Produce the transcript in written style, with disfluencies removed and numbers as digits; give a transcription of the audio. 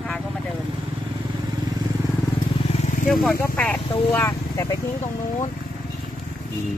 พาเขามาเดิน เที่ยวก่อนก็8 ตัวแต่ไปทิ้งตรงนู้น